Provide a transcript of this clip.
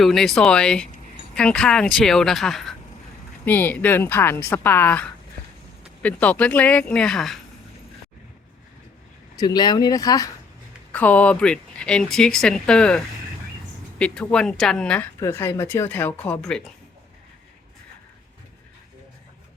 อยู่ในซอย ข้างๆเชลนะคะ นี่เดินผ่านสปา เป็นตอกเล็กๆ เนี่ยค่ะ ถึงแล้วนี่นะคะ Corbridge Antique Center ปิดทุกวันจันทร์นะเผื่อใครมาเที่ยวแถว Corbridge.